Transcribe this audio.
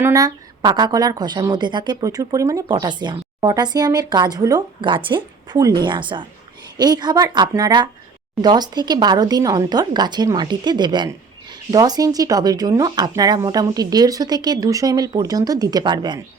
কেননা পাকা কলার খোসার মধ্যে থাকে প্রচুর পরিমাণে পটাশিয়াম। পটাশিয়ামের কাজ হলো গাছে ফুল নিয়ে আসা। এই খাবার আপনারা 10 থেকে 12 দিন অন্তর গাছের মাটিতে দেবেন। 10 ইঞ্চি টবের জন্য আপনারা মোটামুটি 150 থেকে 200 ml পর্যন্ত দিতে পারবেন।